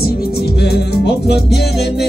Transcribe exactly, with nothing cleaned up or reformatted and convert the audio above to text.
Mon premier aîné.